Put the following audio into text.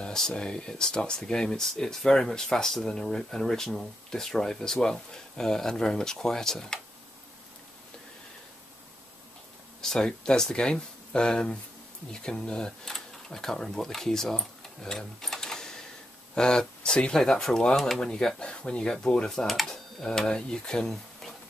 So it starts the game. It's very much faster than an original disk drive as well, and very much quieter. So there's the game. You can I can't remember what the keys are. So you play that for a while, and when you get bored of that, you can